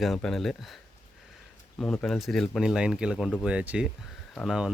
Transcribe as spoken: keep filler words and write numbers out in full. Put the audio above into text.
Panel மூணு panel serial பண்ணி line கீழே கொண்டு போயாச்சு. ஆனால் வந்து.